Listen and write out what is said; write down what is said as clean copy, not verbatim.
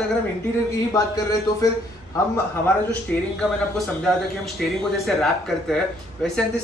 अगर हम इंटीरियर की ही बात कर रहे हैं तो फिर हम हमारा जो स्टीयरिंग का मैंने आपको समझाया था कि हम स्टीयरिंग को जैसे रैप करते हैं, वैसे इन